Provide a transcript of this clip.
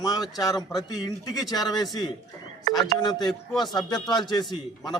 సమాచారం ప్రతి ఇంటికి చేరవేసి సాధ్యమైనంత ఎక్కువ సభ్యత్వాలు చేసి మన.